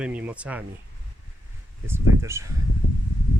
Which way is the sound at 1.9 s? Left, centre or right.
Centre.